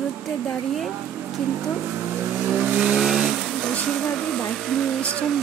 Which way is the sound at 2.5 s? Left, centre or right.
Centre.